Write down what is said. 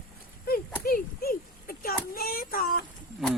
Hey, hey, hey, Kameta.